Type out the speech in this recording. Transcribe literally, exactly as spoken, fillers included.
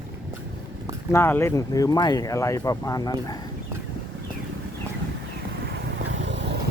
น่าเล่นหรือไม่อะไรประมาณนั้น